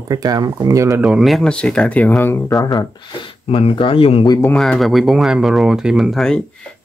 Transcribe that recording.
Cái cam cũng như là độ nét nó sẽ cải thiện hơn rõ rệt. Mình có dùng Q42 và Q42 Pro thì mình thấy.